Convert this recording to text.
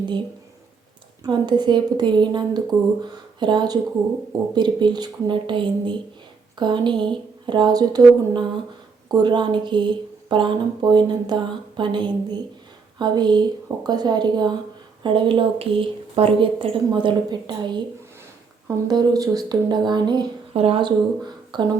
అంతసేపు తిరిగినందుకు రాజుకు ఊపిరి పీల్చుకున్నట్టయింది. కానీ రాజుతో ఉన్న గుర్రానికి ప్రాణం పోయినంత పనయింది. అవి ఒక్కసారిగా అడవిలోకి పరుగెత్తడం మొదలుపెట్టాయి. అందరూ చూస్తుండగానే రాజు కను.